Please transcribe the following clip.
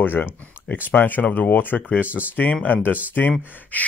Expansion of the water creates the steam, and the steam